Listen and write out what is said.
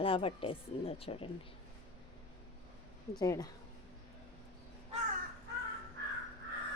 ఎలా పట్టేసిందో చూడండి జడ.